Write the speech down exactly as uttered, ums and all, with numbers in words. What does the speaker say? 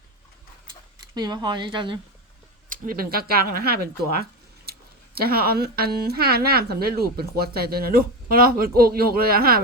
นี่มาพอนี่จ้ะนี่ นี่เป๋นกลางๆ นะ ห้าเป๋นตั๋ว แต่เฮาเอาอันห้าน้ำสำเร็จรูปเป๋นขวดใส่ตวยนะ ดู พอแล้ว เป๋นโอกโยกเลยอะ ห้า